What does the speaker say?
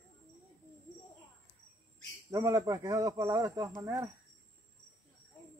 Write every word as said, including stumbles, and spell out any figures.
Démosle pues que esas dos palabras de todas maneras.